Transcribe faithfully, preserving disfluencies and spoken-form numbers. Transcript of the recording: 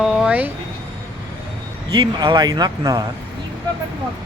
อย ยิ้มอะไรนักหนา ยิ้มก็มันหมด